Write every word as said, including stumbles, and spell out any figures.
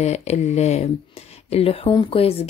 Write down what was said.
اللحوم كويس.